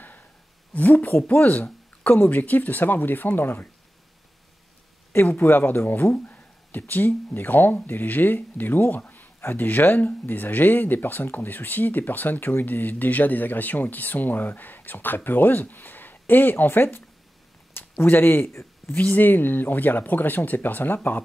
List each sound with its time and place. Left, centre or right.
0.7 s speech: left
5.1 s speech: left
18.9 s speech: left